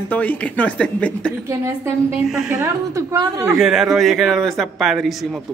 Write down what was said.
Y que no está en venta. Y que no está en venta. Gerardo, tu cuadro. Gerardo, oye, Gerardo, está padrísimo tu